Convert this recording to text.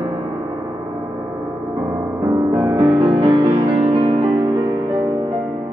(no speech)